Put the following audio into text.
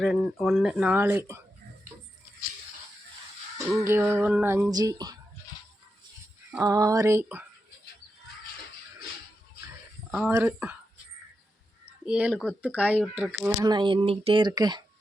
2 1 4, இங்கே 1 5 6 6 7 கொத்து காய் விட்ருக்குங்க. நான் எண்ணிக்கிட்டே இருக்கேன்.